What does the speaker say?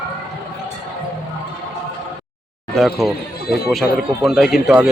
দেখো এই প্রসাদের কুপনটাই কিন্তু আগে।